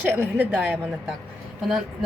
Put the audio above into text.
Виглядає вона так. Вона.